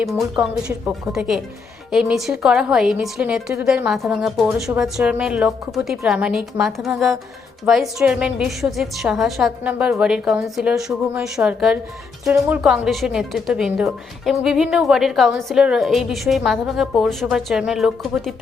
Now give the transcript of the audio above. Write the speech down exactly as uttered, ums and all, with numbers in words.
মূল কংগ্রেসের পক্ষ থেকে এই মিছিল করা হয়। এই মিছিলে নেতৃত্ব দেন মাথাভাঙ্গা পৌরসভার চেয়ারম্যান লক্ষ্যপতি প্রামাণিক, মাথাভাঙ্গা ভাইস চেয়ারম্যান বিশ্বজিৎ সাহা, সাত নম্বর ওয়ার্ডের কাউন্সিলর শুভময় সরকার, তৃণমূল কংগ্রেসের নেতৃত্ববৃন্দ এবং বিভিন্ন ওয়ার্ডের কাউন্সিলর। এই বিষয়ে মাথাভাঙ্গা পৌরসভার চেয়ারম্যান লক্ষ্যপতি।